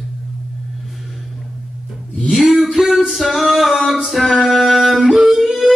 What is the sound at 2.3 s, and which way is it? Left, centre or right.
Music, centre.